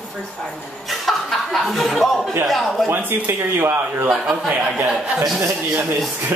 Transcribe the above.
The first 5 minutes. Oh, yeah. Like, once you figure you out, you're like, okay, I get it. And then you just go.